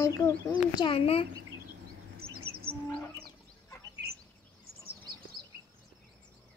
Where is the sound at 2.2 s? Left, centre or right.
Right.